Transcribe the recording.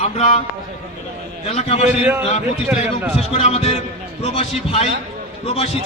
আমরা এলাকাবাসীর প্রতিষ্ঠা এবং বিশেষ করে আমাদের প্রবাসী ভাই, প্রবাসী।